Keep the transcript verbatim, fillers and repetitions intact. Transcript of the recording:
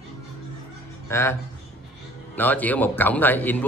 À, nó chỉ có một cổng thôi, input.